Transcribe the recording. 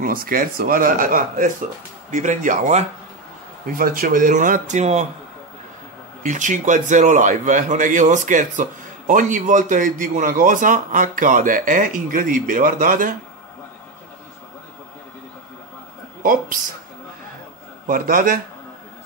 Uno scherzo, guarda, adesso riprendiamo, eh. Vi faccio vedere un attimo il 5-0 live, eh. Non è che io non scherzo. Ogni volta che dico una cosa accade, è incredibile, guardate. Ops. Guardate.